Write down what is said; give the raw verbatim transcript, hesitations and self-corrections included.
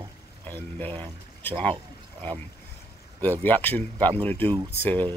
and um, chill out. Um, the reaction that I'm gonna do to